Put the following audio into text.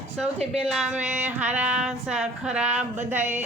સૌથી પહેલાં અમે સારા ખરાબ બધાય.